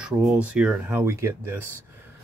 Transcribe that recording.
Controls here and how we get this.